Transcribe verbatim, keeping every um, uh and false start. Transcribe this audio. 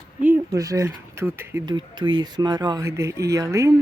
І вже тут йдуть туї, смарагди і ялини.